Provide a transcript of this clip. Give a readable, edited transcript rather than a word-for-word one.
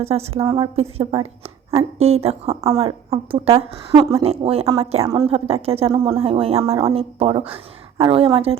যাচ্ছিলাম আমার পিসির বাড়ি। আর এই দেখো আমার আব্বুটা, মানে ওই আমাকে এমনভাবে ডাকে যেন মনে হয় ওই আমার অনেক বড়। আর ওই আমার।